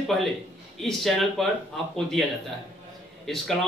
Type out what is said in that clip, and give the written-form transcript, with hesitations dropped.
पहले इस चैनल पर आपको दिया जाता है। इसके अलावा।